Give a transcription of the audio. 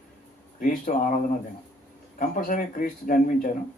క్రీస్తు ఆరాధన దినం. కంపల్సరీ క్రీస్తు జన్మించారు.